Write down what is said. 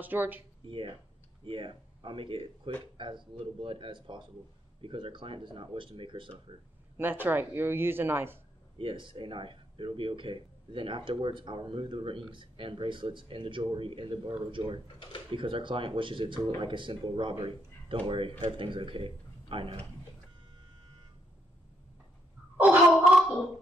George? Yeah, I'll make it quick as little blood as possible, because our client does not wish to make her suffer. That's right, you'll use a knife. Yes, a knife. It'll be okay. Then afterwards, I'll remove the rings and bracelets and the jewelry in the bureau drawer, because our client wishes it to look like a simple robbery. Don't worry, everything's okay. I know. Oh, how awful!